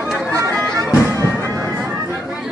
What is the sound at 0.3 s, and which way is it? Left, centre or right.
Music, right.